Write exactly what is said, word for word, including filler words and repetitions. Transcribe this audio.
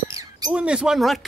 Oh, and there's one right